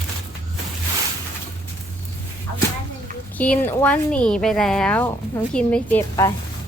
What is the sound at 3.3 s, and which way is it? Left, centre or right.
Speech, centre.